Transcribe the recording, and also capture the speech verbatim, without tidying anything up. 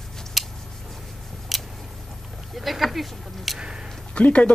Jeden kapiszon tam jest. Klikaj do.